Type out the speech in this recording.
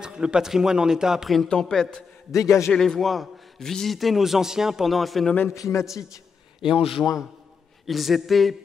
Le patrimoine en état après une tempête, dégager les voies, visiter nos anciens pendant un phénomène climatique. Et en juin, ils étaient